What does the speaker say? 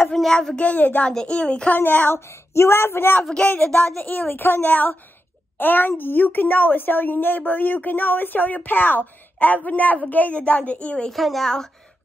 Ever navigated on the Erie Canal? You ever navigated on the Erie Canal? And you can always tell your neighbor, you can always tell your pal. Ever navigated on the Erie Canal?